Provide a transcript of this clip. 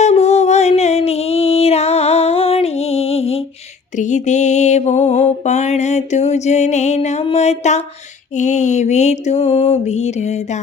ભુવનની રાણી, ત્રિદેવો પણ તુજને નમતા એવી તું બિરદાણી.